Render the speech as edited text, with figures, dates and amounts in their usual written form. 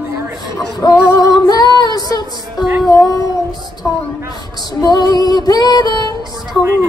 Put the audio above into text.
I promise it's the last time. 'Cause maybe this time.